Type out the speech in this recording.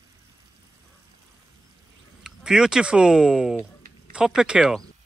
Beautiful. Perfect hair.